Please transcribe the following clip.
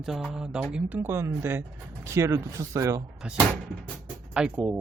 진짜 나오기 힘든 거였는데 기회를 놓쳤어요. 다시. 아이고.